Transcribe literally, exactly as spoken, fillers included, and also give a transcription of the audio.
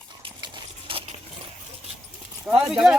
હા, જબરા.